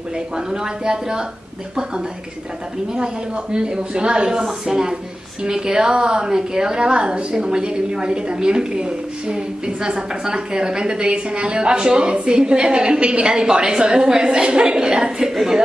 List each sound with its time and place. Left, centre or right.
0.5 s a woman's voice: centre
3.5 s a woman's voice: right